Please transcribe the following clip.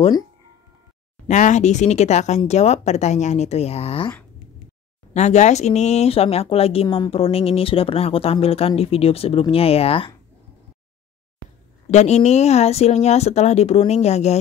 Nah, di sini kita akan jawab pertanyaan itu ya. Nah guys, ini suami aku lagi mempruning, ini sudah pernah aku tampilkan di video sebelumnya ya. Dan ini hasilnya setelah di pruning ya guys.